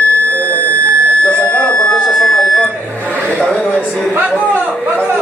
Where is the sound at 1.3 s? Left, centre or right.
Left.